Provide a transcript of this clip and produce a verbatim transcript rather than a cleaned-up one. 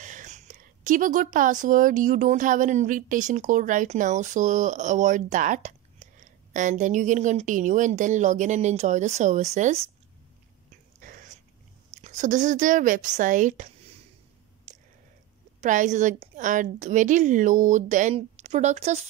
Keep a good password. You don't have an invitation code right now, so avoid that. And then you can continue and then log in and enjoy the services. So this is their website. Prices are, are very low and products are